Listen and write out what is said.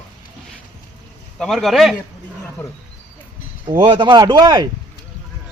તમારે ઘરે? ઓહો, તમારે આડું આય.